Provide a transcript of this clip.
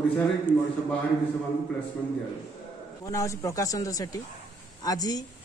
ଓଡ଼ିଶାରେ କିମ୍ବା ଓଡ଼ିଶା ବାହାରେ ବି ସେମାନଙ୍କୁ ପ୍ଲେସମେଣ୍ଟ ଦିଆଯାଏ। ମୋ ନାଁ ହେଉଛି ପ୍ରକାଶ ଚନ୍ଦ୍ର ସେଠୀ। ଆଜି।